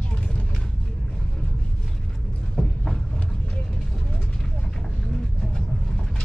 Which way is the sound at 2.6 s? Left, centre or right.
Centre.